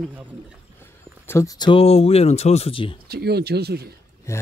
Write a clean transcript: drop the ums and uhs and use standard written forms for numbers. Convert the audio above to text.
저 위에는 저수지. 이건 저수지.